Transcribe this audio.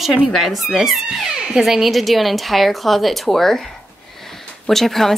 Showing you guys this because I need to do an entire closet tour, which I promise.